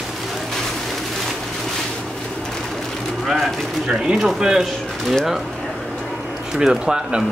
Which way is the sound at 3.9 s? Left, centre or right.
Centre.